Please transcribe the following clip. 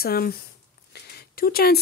Toucan.